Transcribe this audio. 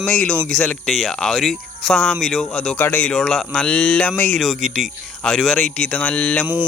Mail നോക്കി select ചെയ്യുക. ആ ഒരു ഫാമിലോ അതോ കടയിലോ ഉള്ള നല്ല മെയിൽ നോക്കിയിട്ട് ആ ഒരു വെറൈറ്റിത്തെ നല്ല.